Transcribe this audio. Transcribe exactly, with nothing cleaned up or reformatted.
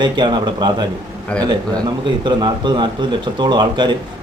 ക്കാണ് അവിടെ പ്രാധാന്യം, അല്ലേ? നമുക്ക് ഇത്ര നാൽപ്പത് നാൽപ്പത് ലക്ഷത്തോളം ആൾക്കാർ.